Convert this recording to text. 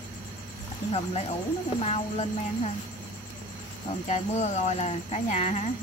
Hùm lại ủ nó mới mau lên men thôi. Còn trời mưa rồi là cả nhà hả?